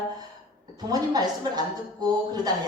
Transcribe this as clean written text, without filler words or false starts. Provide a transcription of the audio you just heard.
부모님 말씀을 안 듣고 그러다가.